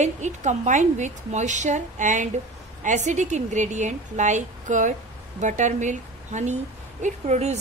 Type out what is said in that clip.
When it combined with moisture and acidic ingredient like curd, buttermilk, honey, it produces.